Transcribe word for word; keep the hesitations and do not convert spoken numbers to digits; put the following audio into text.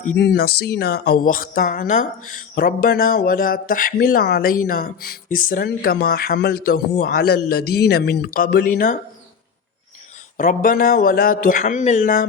இன் நசீனா அவ் அக்தானா ரப்பனா வலா தஹ்மில் அலைனா இஸ்ரன் கமா ஹமல்தஹு அலல்லதீன மின் கபலினா ரப்பனா வலா துஹம்மில்னா.